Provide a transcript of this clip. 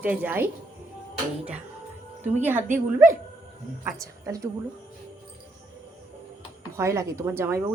যাই, এইটা তুমি কি হাত দিয়ে গুলবে? আচ্ছা তাহলে একটু গুলো, ভয় লাগে তোমার জামাইবাবু।